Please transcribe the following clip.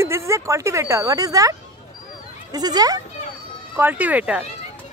This is a cultivator. What is that? This is a cultivator.